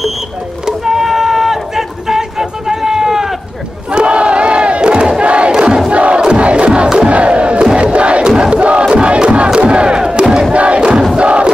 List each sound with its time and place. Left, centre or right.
0.7 s a sound: centre
3.9 s crowd: right
5.5 s crowd: right
5.9 s crowd: right
9.6 s battle cry: right
10.5 s crowd: right